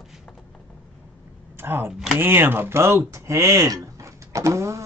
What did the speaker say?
Oh, damn, a bow 10.